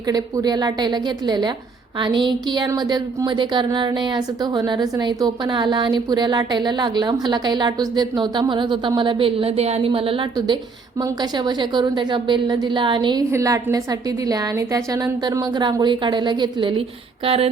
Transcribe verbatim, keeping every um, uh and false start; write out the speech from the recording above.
इकडे पुऱ्या लाटायला घेतलेल्या आणि कियानमध्ये मध्ये करणार नाही असं तर होणारच नाही. तो पण आला आणि पुऱ्या लाटायला लागला. मला काही लाटूच देत नव्हता, म्हणत होता मला बेलणं दे आणि मला लाटू दे. मग कशा बशा करून त्याच्या बेलणं दिला आणि लाटण्यासाठी दिल्या. आणि त्याच्यानंतर मग रांगोळी काढायला घेतलेली, कारण.